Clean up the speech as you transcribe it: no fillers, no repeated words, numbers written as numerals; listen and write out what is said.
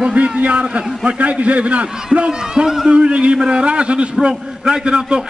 Van 14-jarige. Maar kijk eens even naar Bram van de Huning hier met een razende sprong. Lijkt er dan toch.